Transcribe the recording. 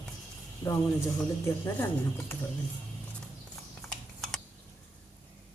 রঙ অনুযায়ী হলুদ দিয়ে আপনারা রান্না করতে পারবেন।